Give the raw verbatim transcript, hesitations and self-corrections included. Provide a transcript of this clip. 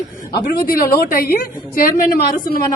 అభివృద్ధిలో లోటు అయ్యి చైర్మన్ మారుస్తున్నాం.